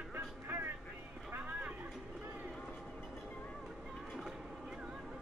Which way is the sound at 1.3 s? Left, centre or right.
Right.